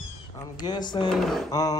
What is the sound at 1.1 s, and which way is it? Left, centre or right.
Speech, centre.